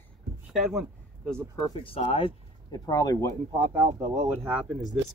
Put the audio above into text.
If you had one that was the perfect size, it probably wouldn't pop out, but what would happen is this